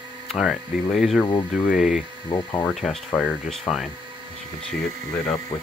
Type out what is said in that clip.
Alright, the laser will do a low power test fire just fine. As you can see, it lit up with